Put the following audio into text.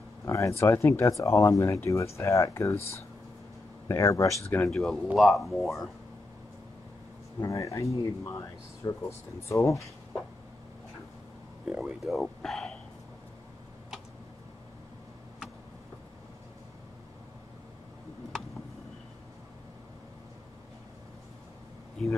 All right, so I think that's all I'm going to do with that, because the airbrush is going to do a lot more. All right, I need my circle stencil. There we go. Either